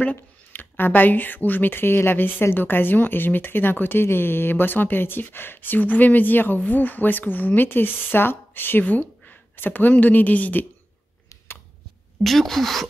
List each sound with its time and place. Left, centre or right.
0.0 s a woman's voice: left
12.2 s speech: centre